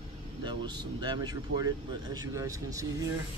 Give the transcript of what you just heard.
There was some damage reported, but as you guys can see here,